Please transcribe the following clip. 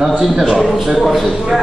Non si interrompe, per cortesia.